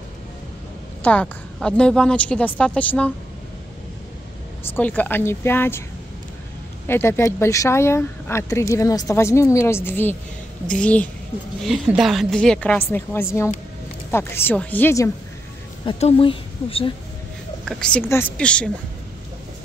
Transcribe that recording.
Так, одной баночки достаточно. Сколько они? 5. Это 5 большая, а 3,90 возьмем, Мирось, 2. 2. Да, две красных возьмем. Так, все, едем. А то мы уже, как всегда, спешим.